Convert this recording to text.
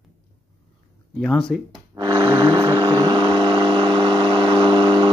यहाँ से radio select करेंगे।